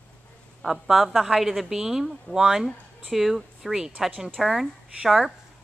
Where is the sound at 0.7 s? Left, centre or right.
Centre.